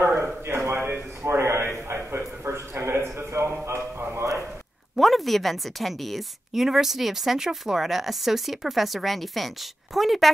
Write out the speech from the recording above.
Honor of DIYdays this morning, I put the first 10 minutes of the film up online. One of the event's attendees, University of Central Florida Associate Professor Randy Finch, pointed back